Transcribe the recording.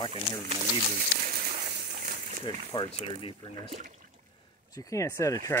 I can hear with my knee boots. There's parts that are deeper than this. But you can't set a trap.